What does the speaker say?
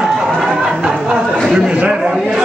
Più miseria.